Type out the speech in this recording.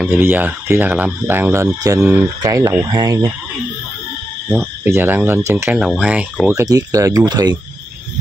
Thì bây giờ thì là Lâm đang lên trên cái lầu 2 nha. Đó, bây giờ đang lên trên cái lầu 2 của cái chiếc du thuyền.